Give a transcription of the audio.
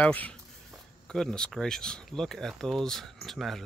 Out. Goodness gracious, look at those tomatoes.